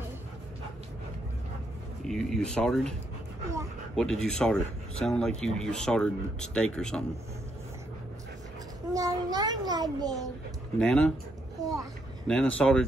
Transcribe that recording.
You soldered? Yeah. What did you solder? Sounded like you soldered steak or something. No, Nana did. Nana? Yeah. Nana soldered.